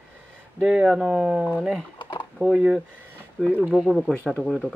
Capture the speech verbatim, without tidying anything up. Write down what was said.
で、あのね、こういうボコボコしたところとか。